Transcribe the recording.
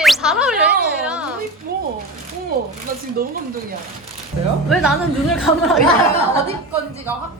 잘 어울려, 혜린이랑. 너무 이뻐. 어머, 나 지금 너무 감동이야. 왜 나는 눈을 감으라? 어디 건지가 확.